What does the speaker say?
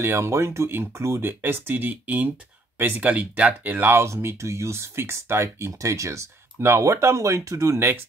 I'm going to include the stdint. Basically, that allows me to use fixed type integers. Now, what I'm going to do next